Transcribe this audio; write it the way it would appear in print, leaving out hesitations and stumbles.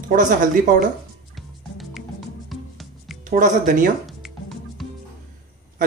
थोड़ा सा हल्दी पाउडर, थोड़ा सा धनिया।